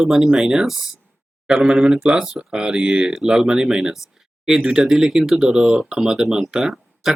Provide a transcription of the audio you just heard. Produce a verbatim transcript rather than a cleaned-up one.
মানে মাইনাস, কালো মানে মানে প্লাস, আর ইয়ে লাল মানে মাইনাস। এই দুইটা দিলে কিন্তু ধরো আমাদের মানটা।